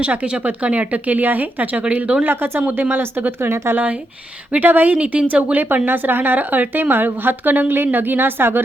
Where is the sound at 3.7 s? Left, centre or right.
Right.